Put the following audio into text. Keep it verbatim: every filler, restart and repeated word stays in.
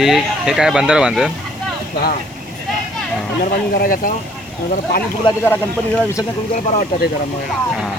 हे काय बंदर बांधन? हा, बंदर बांधून जरा घेता, जरा पाणी फुगला की जरा गणपती जरा विसर्जन करून जरा बरं वाटतं ते जरा मग. हां.